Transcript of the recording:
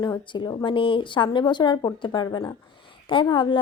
হচ্ছিল, মানে সামনের বছর আর পড়তে পারবে না। তাই ভাবলাম।